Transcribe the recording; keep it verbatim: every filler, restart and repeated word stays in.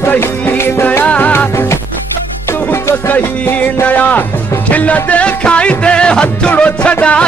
सही नया, तुंहिंजो सही नया, खिलंदे खाईंदे हथड़ो छॾाए।